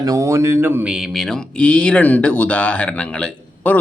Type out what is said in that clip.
നൂനിനും മീമിനും ഈ രണ്ട് ഉദാഹരണങ്ങൾ. ഒരു